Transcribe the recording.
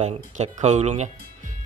Bạn chặt khừ luôn nha.